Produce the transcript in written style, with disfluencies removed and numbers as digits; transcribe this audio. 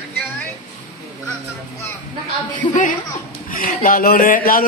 Lalo na, lalo.